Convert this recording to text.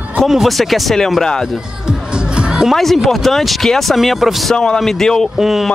Como você quer ser lembrado? O mais importante é que essa minha profissão, ela me deu uma